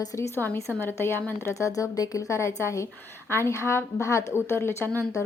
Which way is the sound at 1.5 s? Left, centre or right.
Left.